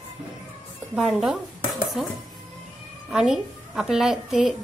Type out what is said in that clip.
भांडं असं, आणि आपल्याला ते.